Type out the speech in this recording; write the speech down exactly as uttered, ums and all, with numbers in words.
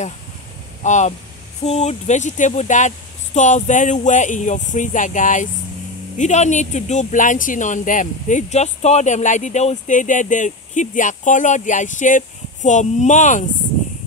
Um, food, vegetable that store very well in your freezer, guys. You don't need to do blanching on them. They just store them like this. They will stay there. They keep their color, their shape for months.